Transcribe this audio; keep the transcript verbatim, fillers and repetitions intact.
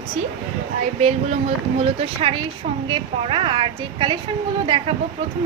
এই বেলগুলো মূলত শাড়ির সঙ্গে পরা। আর যে কালেকশনগুলো দেখাবো, প্রথম।